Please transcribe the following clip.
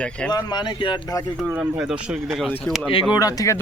দেখেন। উলান মানে কি এক ঢাকে গরু উলান ভাই, দর্শক দেখা যায় কি উলান এই গরুটার থেকে।